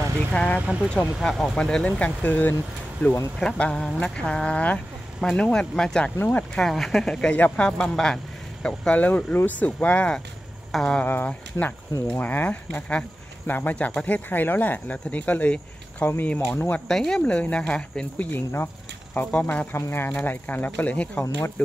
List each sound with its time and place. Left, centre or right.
0.3 s speech: centre
0.6 s speech: centre
0.8 s speech: centre
6.6 s speech: centre
7.3 s speech: left
7.6 s speech: centre
11.0 s speech: left
11.6 s speech: left
12.1 s speech: left
16.8 s speech: centre
18.3 s speech: left
19.1 s speech: centre